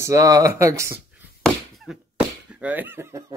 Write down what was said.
Sucks. Right?